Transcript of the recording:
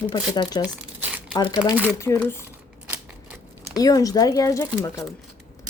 Bu paketi açacağız. Arkadan yırtıyoruz. İyi oyuncular gelecek mi bakalım.